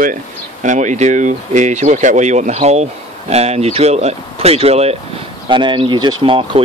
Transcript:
It, and then what you do is you work out where you want the hole and you drill it, pre-drill it, and then you just mark all